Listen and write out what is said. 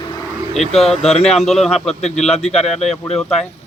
एक धरणे आंदोलन हा प्रत्येक जिल्हाधिकार्यालयापुढे होत आहे.